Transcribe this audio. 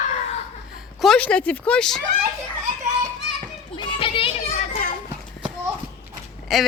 Koş Latif, koş. Benim değilim zaten. Evet.